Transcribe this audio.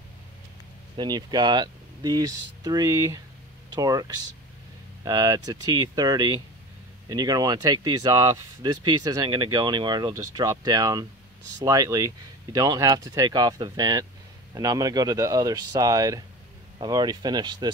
Then you've got these three Torx. It's a T30, and you're going to want to take these off. This piece isn't going to go anywhere. It'll just drop down slightly. You don't have to take off the vent. And I'm going to go to the other side. I've already finished this.